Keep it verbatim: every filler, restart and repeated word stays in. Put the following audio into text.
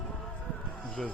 Вже.